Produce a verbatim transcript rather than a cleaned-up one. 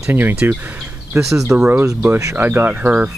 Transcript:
Continuing to. This is the rose bush I got her.